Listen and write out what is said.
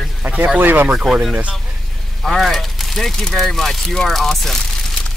I can't believe I'm recording this. All right. Thank you very much. You are awesome.